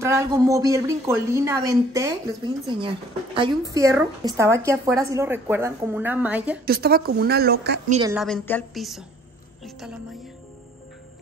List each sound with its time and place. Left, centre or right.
0.0 s a woman's voice: centre
6.6 s speech: right
8.0 s a woman's voice: centre